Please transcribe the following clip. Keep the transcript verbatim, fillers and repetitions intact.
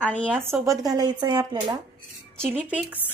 आणि यासोबत घालायचं आहे आपल्याला चिली फ्लेक्स.